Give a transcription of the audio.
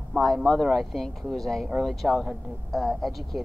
My mother, I think, who is a early childhood educator.